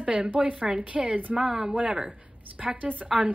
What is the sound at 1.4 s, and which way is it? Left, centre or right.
Speech, right.